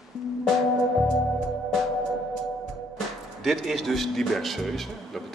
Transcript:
Dit is dus die berceuse. Dat